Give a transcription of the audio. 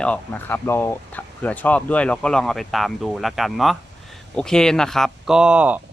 ออกนะครับ เราเผื่อชอบด้วยเราก็ลองเอาไปตามดูแล้วกันเนาะ โอเคนะครับก็